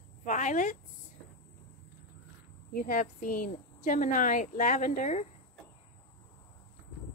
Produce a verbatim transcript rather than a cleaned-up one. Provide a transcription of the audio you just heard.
Violets. You have seen Gemini lavender.